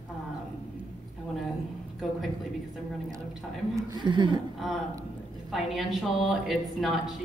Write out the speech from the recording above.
I want to go quickly because I'm running out of time. Financial, it's not cheap.